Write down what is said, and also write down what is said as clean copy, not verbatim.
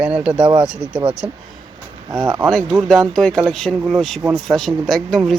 প্যানেলটা দেওয়া আছে, দেখতে পাচ্ছেন। অনেক দুর্দান্ত এই কালেকশনগুলো। শিপন ফ্যাশন কিন্তু একদম।